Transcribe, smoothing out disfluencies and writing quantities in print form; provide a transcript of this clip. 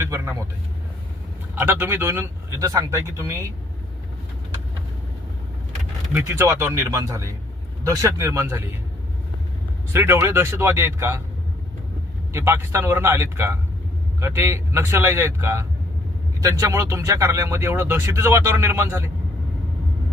परिणाम होत आहे. आता तुम्ही दोन इथं सांगताय की तुम्ही भीतीचं वातावरण निर्माण झाले, दहशत निर्माण झाली. श्री ढवळे दहशतवादी आहेत का? ते पाकिस्तानवरून आलेत का? का ते नक्षलाईज आहेत का? त्यांच्यामुळे तुमच्या कार्यालयामध्ये एवढं दहशतीचं वातावरण निर्माण झाले?